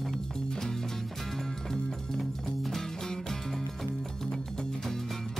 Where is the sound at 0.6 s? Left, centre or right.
Centre.